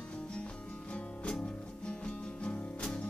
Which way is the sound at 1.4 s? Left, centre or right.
Centre.